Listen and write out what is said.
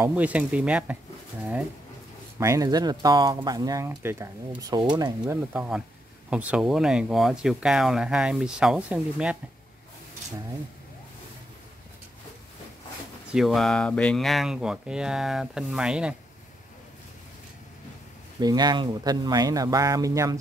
60 cm này. Đấy. Máy này rất là to các bạn nha, kể cả cái hộp số này rất là to này. Hộp số này có chiều cao là 26 cm này. Đấy. Chiều bề ngang của cái thân máy này, bề ngang của thân máy là 35.